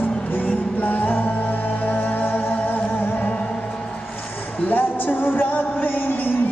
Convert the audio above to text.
เปลี่ยนแปลง และจะรักไม่มี